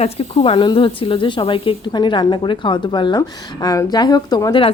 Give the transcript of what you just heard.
আজকে খুব আনন্দ হচ্ছিল যে সবাইকে একটুখানি রান্না করে খাওয়াতে পারলাম। যাই হোক, তোমাদের।